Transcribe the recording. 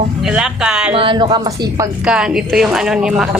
Lakal. Maano ka, masipag ka. Ito yung ano ni Maka.